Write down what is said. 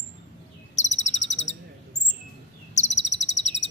(no speech)